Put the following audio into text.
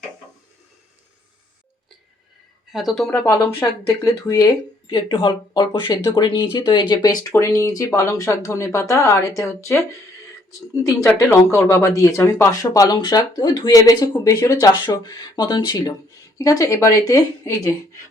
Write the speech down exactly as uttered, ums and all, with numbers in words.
হ্যাঁ, তো তোমরা পালং শাক দেখলে ধুয়ে একটু অল্প সেদ্ধ করে নিয়েছি। তো এই যে পেস্ট করে নিয়েছি পালং শাক, ধনে পাতা, আর এতে হচ্ছে তিন চারটে লঙ্কা ওর বাবা দিয়েছে। আমি পাঁচশো পালং শাক তো ধুয়ে বেছে খুব বেশি হলে চারশো মতন ছিল, ঠিক আছে। এবার এতে এই যে।